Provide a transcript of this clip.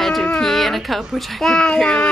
I had to pee in a cup, which I could barely